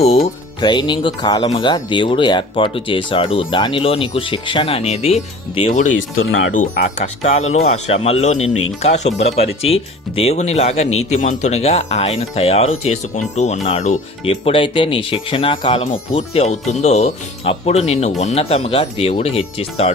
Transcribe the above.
Training కాలముగా దేవుడు ఏర్పాటు చేశాడు. దానిలో నీకు శిక్షణ అనేది దేవుడు ఇస్తున్నాడు. ఆ కష్టాలలో, ఆ శ్రమల్లో నిన్ను ఇంకా శుభ్రపరిచి దేవునిలాగా నీతిమంతునిగా ఆయన తయారు చేసుకుంటూ ఉన్నాడు. ఎప్పుడైతే నీ శిక్షణా కాలము పూర్తి అవుతుందో అప్పుడు నిన్ను ఉన్నతముగా దేవుడు హెచ్చిస్తాడు.